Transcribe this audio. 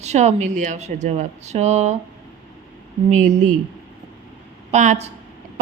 6 મિલી આવશે જવાબ, 6 મિલી. 5.